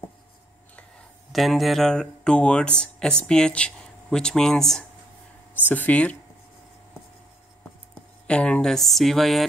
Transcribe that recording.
Then there are two words, SPH, which means sphere, and CYL.